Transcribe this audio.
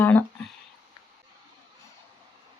ആണ്.